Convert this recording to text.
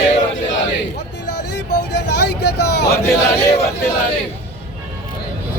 వర్ధిల్లాలి బహుజన ఐక్యత. వర్ధిల్లాలి, వర్ధిల్లాలి.